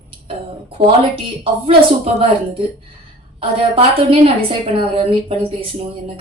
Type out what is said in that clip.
Quality அவ்வளோ சூப்பராக இருந்தது. அதை பார்த்த உடனே நான் டிசைட் பண்ண அவரை மீட் பண்ணி பேசணும், என்ன.